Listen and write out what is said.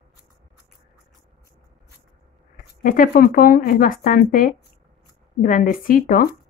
Este pompón es bastante grandecito.